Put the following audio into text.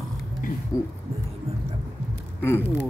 Mantap.